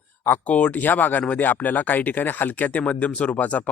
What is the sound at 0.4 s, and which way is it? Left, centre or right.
Speech, left.